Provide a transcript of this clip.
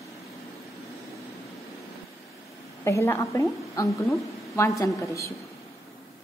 પહેલાં આપણે અંકનું વાંચન કરીશું.